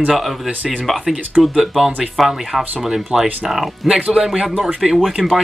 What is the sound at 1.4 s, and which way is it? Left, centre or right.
Speech, centre.